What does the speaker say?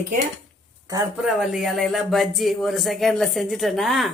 கற்பூரவள்ளி இலையில பஜ்ஜி ஒரு செகண்டில் செஞ்சுட்டேன்னா.